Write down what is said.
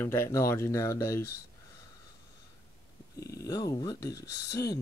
Technology nowadays. Yo, what did you send?